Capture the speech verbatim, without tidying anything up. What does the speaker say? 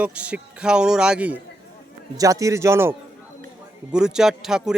শিক্ষা অনুরাগী জাতির জনক গুরুচাঁদ ঠাকুর।